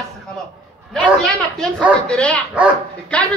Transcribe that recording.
بس خلاص. ناس ياما بتمسك الدراع الكلب.